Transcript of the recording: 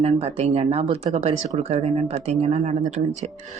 என்னென்னு பார்த்தீங்கன்னா, புத்தக பரிசு கொடுக்கறது என்னென்னு பார்த்தீங்கன்னா நடந்துட்டு இருந்துச்சு.